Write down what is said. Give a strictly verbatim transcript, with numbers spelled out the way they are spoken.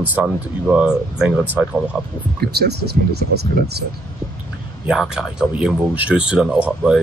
Konstant über längere Zeitraum auch abrufen können. Gibt es das, dass man das ausgereizt hat? Ja, klar, ich glaube, irgendwo stößt du dann auch bei